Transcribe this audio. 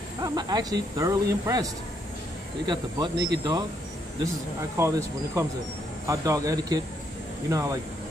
I'm actually thoroughly impressed. They got the butt naked dog. This is, I call this, when it comes to hot dog etiquette, you know how like